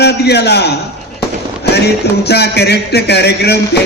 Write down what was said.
गेला आणि तुमचा करेक्ट कार्यक्रम.